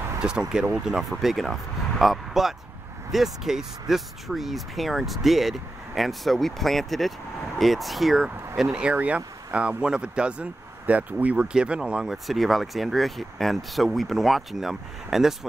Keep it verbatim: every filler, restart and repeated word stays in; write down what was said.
Just don't get old enough or big enough. Uh, but this case, this tree's parents did, and so we planted it. It's here in an area, uh, one of a dozen that we were given along with City of Alexandria, and so we've been watching them. And this one